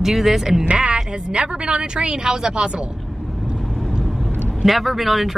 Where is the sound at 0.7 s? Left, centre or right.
Right.